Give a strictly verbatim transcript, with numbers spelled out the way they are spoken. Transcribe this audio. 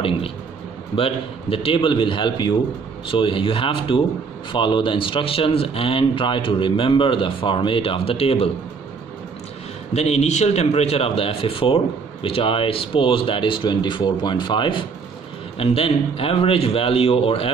Accordingly. But the table will help you, so you have to follow the instructions and try to remember the format of the table. Then initial temperature of the F A four, which I suppose that is twenty-four point five, and then average value or